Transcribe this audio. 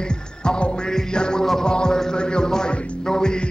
I'm a maniac with a power that take your life. No need.